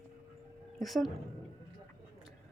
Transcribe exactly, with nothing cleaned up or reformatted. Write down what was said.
দেখছো?